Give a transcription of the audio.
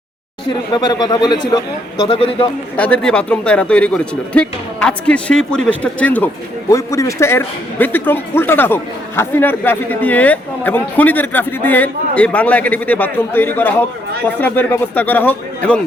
ব্যাপারে কথা বলেছিল তথাকথিত, তাদের দিয়ে বাথরুম তারা তৈরি করেছিল। ঠিক আজকে সেই পরিবেশটা চেঞ্জ হোক, ওই পরিবেশটা এর ব্যতিক্রম উল্টাটা হোক, হাসিনার গ্রাফিতি দিয়ে এবং খুনিদের গ্রাফিতি দিয়ে এই বাংলা একাডেমিতে বাথরুম তৈরি করা হোক, প্রস্রাবের ব্যবস্থা করা হোক এবং।